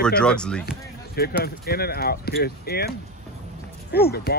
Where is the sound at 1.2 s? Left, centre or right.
Left.